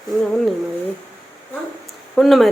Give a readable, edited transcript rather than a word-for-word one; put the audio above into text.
ఉన్నాయి మరి. ఉన్న మరి.